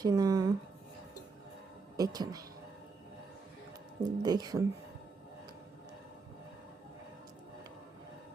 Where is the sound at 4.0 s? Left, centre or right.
Centre.